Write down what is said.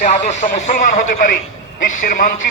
আদর্শ মুসলমান হতে পারি, বিশ্বের মানচিত্র।